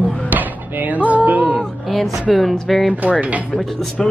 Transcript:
And spoon. And spoons, very important. Which